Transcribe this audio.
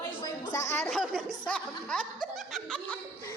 Sa araw ng Sabat.